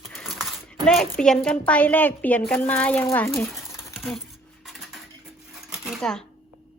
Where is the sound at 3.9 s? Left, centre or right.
Centre.